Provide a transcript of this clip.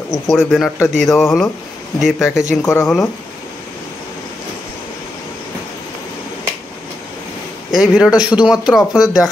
উপরে ব্যানারটা দিয়ে দেওয়া হলো, দিয়ে প্যাকেজিং করা হলো। এই ভিডিওটা শুধুমাত্র আপনাদের।